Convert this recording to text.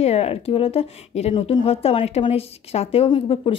আর কী বলতো, এটা নতুন ঘর তো অনেকটা মানে রাতেও আমি একবার।